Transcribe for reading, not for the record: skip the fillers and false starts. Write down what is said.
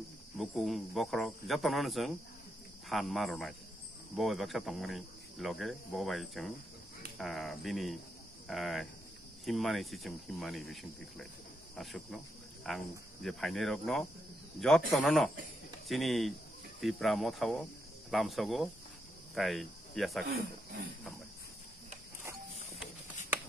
Bukung bokhorok jotono chwng phan ma rwnai. Bo bai baksa tongmani loge bo bai chwng bini himmani si chwng himmani bisingtwi khlai. Aswkno ang je phainairokno jotono no chini Tipra Mothao lamsogo tai yachak sugo. Hambai.